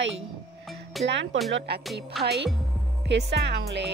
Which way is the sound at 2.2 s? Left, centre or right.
Right.